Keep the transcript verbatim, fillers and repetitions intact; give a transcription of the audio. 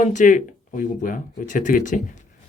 번째, 어, 이거 뭐야? Z겠지?